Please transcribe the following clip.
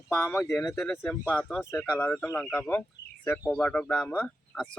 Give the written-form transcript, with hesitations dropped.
Pamang jene tene sém pato, sé color dém langkabong, sé cover dok dam.